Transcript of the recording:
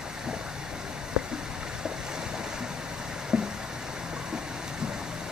(no speech)